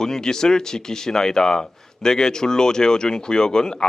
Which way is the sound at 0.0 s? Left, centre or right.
Centre.